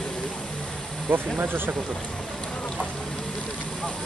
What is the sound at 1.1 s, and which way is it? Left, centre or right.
Speech, right.